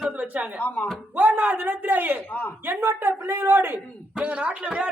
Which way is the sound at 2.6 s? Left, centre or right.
Right.